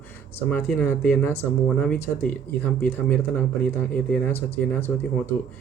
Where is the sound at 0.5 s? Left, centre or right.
Centre.